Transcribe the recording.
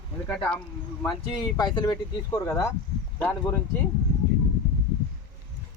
ఎందుకంటే మంచి పైసలు పెట్టి తీసుకోరు కదా, దాని గురించి.